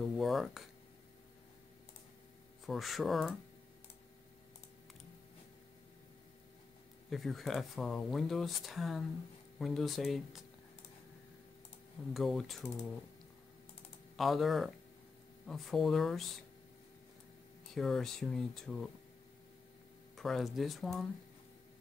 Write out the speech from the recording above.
Work for sure. If you have Windows 10, Windows 8, go to other folders. Here you need to press this one.